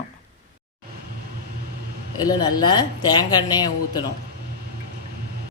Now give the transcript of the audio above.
இதில் நல்லா தேங்காய் எண்ணெயை ஊற்றணும்.